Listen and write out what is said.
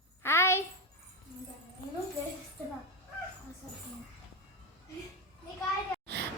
Hi. నేను place ఇస్తున్నా.